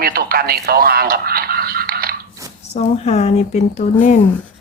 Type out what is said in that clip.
มีตัวกันอีกสองหางครับ สองหานี่เป็นตัวเน้น